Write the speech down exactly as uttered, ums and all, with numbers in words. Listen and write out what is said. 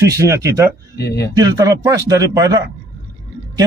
Kita, Iya, iya. tidak terlepas daripada.